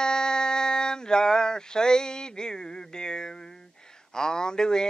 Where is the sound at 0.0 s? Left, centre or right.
Left.